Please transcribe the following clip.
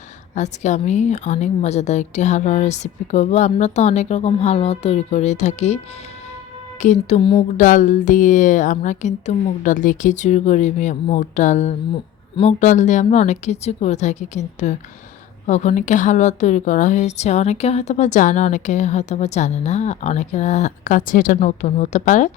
আজকে আমি অনেক মজাদার একটি হালুয়া রেসিপি করব। আমরা তো অনেক রকম হালুয়া তৈরি করে থাকি, কিন্তু মুগ ডাল দিয়ে আমরা কিন্তু মুগ ডাল দিয়ে খিচুড়ি করি, মুগ ডাল দিয়ে আমরা অনেক কিছু করে থাকি, কিন্তু কখনো কি হালুয়া তৈরি করা হয়েছে? অনেকে হয়তো বা জানে, অনেকে হয়তো বা জানে না, অনেকের কাছে এটা নতুন হতে পারে।